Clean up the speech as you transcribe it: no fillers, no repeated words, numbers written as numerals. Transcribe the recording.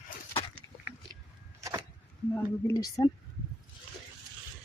Bunu alabilirsem.